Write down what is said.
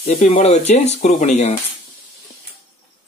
எப்பயும் போல வச்சு ஸ்க்ரூ பண்ணிக்கோங்க.